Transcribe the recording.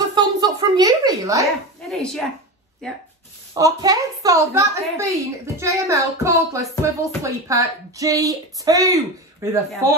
A thumbs up from you, really. Yeah, it is, yeah. Yeah. Okay, so that has been the JML Cordless Swivel Sleeper G2 with a